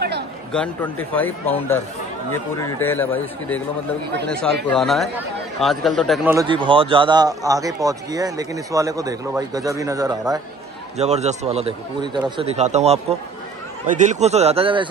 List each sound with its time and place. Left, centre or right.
0.5 s a man's voice: centre
4.6 s speech: centre
6.3 s a man's voice: centre